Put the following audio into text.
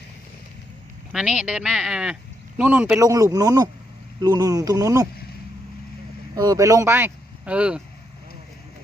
มานี่เดินมานู่นนู่นไปลงหลุมนู้นนู่นหลุมนู่นตรงนู้นนู่น เออ ไปลงไป เออ